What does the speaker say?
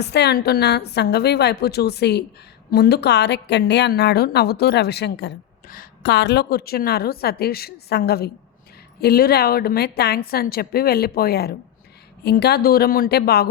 నమస్తే అంటున్న సంఘవి వైపు చూసి ముందు కారు ఎక్కండి అన్నాడు నవ్వుతూ రవిశంకర్. కారులో కూర్చున్నారు సతీష్, సంఘవి. ఇల్లు రావడమే thanks అని చెప్పి వెళ్ళిపోయారు. ఇంకా దూరం ఉంటే బాగు.